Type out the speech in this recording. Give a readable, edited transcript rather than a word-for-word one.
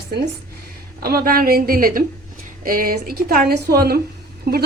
Ama ben rendeledim. İki tane soğanım. Burada.